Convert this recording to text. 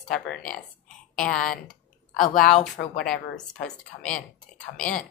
stubbornness and allow for whatever is supposed to come in to come in.